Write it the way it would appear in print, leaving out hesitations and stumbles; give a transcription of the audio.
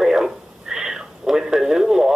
With the new law.